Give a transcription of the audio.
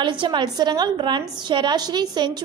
കളിച്ച മത്സരങ്ങൾ, റൺസ്, ശരാശരി, സെഞ്ചുറി.